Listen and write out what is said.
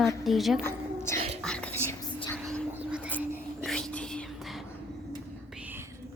Atlayacak. Arkadaşımız can olmadı. 3 dediğimde. 1.